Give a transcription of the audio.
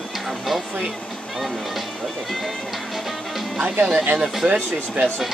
Hopefully, oh no, birthday special. I got an anniversary special.